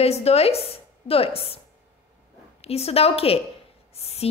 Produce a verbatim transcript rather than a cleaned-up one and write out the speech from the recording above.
Vezes dois, dois. Isso dá o quê?